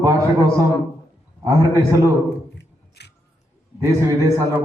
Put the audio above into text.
భాష కోసం అహర్నిశలు దేశ విదేశాల్లో.